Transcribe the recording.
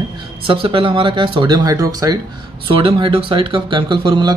सबसे पहला हमारा क्या है, sodium hydroxide. Sodium hydroxide का केमिकल फॉर्मूला।